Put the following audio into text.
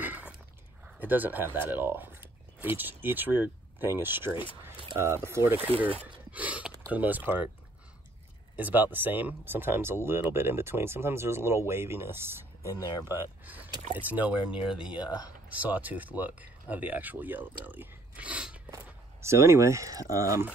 It doesn't have that at all. Each rear thing is straight. The Florida cooter, for the most part, is about the same. Sometimes a little bit in between. Sometimes there's a little waviness in there, but it's nowhere near the sawtooth look of the actual yellow belly. So anyway,